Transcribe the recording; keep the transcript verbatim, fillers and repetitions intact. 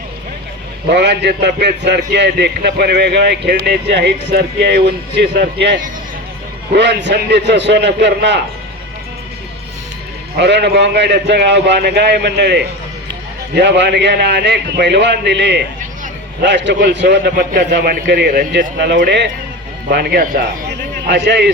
दोघांची तब्येत सारखी आहे, देखणं पण वेगळं आहे, खेळण्याची हाईट सारखी आहे, उंची सारखी आहे. कोण संधीचं सोनं करणार? अरुण बोंगाड्याचं गाव बानगाय मंडळी, ज्या बानग्याने अनेक पैलवान दिले. राष्ट्रकुल सुवर्ण पदकाचा मानकरी रणजित नलवडे बानग्याचा. अशा.